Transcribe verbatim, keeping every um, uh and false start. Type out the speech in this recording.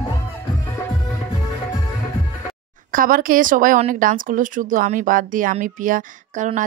খাবার খেয়ে সবাই অনেক ডান্স করলো, শুধু আমি বাদ দিয়ে, আমি পিয়া, কারণ।